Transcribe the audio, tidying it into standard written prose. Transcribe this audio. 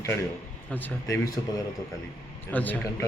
કંટાળ્યો. 2300 પગાર હતો ખાલી. એટલે મેં કંટાળ્યો.